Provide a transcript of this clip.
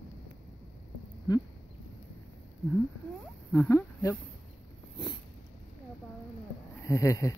Hmm? Mm-hmm. Mm-hmm. Yep. No ball, no ball.